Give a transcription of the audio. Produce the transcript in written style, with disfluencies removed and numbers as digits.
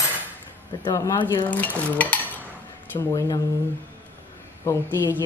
បន្ទាប់មកយើងជ្រលក់ជាមួយនឹងពងទា។